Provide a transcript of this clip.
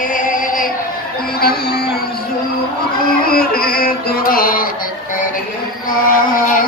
मंजूर दुआ करना।